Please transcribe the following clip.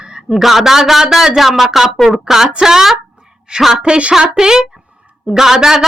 গাদা গাদা জামা কাপড় কাচা, সাথে সাথে গাদা।